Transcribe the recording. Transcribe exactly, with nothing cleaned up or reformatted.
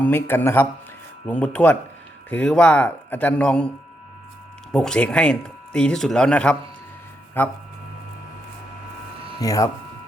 มิกกันนะครับ หลวงปู่ทวด ถือว่าอาจารย์นอง ปลุกเสกให้ดีที่สุดแล้วนะครับ ครับ นี่ครับ